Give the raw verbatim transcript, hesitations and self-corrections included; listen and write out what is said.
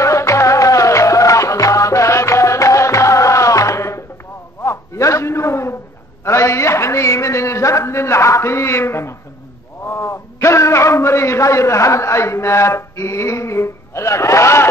يا جنوب ريحني من الجدل العقيم، كل عمري غير هالايمات إيه.